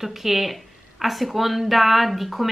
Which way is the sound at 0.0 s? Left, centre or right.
Centre.